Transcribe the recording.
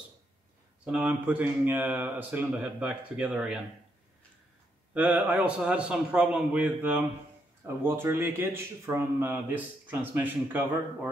So now I'm putting a cylinder head back together again. I also had some problem with a water leakage from this transmission cover, or